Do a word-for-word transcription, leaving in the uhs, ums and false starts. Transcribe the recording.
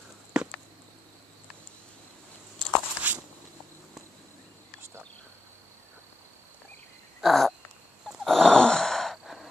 Stop. Uh, uh.